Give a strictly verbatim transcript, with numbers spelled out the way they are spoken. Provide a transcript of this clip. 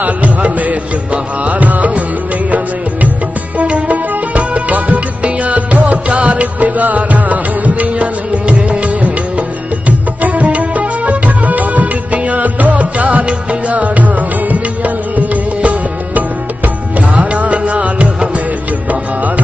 हमेश बहारां हुंदियां नहीं, वक्त दियां दो चार दीवारां हुंदियां नहीं, वक्त दियां दो चार दीवारां हुंदियां नहीं, यारां नाल हमेश बहारां।